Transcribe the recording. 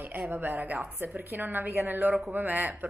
Vabbè ragazze, per chi non naviga nell'oro come me, per